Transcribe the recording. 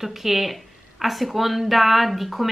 Che a seconda di come